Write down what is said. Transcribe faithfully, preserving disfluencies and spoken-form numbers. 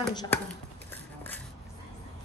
ان شاء الله.